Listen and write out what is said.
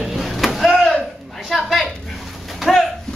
Siya,